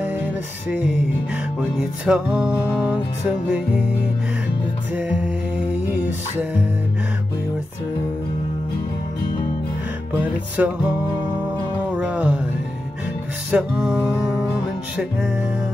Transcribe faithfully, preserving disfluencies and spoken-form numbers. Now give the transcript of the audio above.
To see when you talk to me the day you said we were through. But it's alright, 'cause some enchantment.